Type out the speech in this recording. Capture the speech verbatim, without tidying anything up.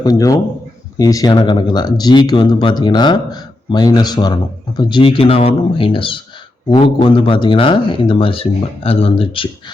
கொஞ்சம் ஈஸியான கணக்கு தான். ஜிக்கு வந்து பார்த்தீங்கன்னா மைனஸ் வரணும். அப்போ ஜிக்கு என்ன வரணும்? மைனஸ். ஓக்கு வந்து பார்த்தீங்கன்னா இந்த மாதிரி சிம்பல் அது வந்துடுச்சு.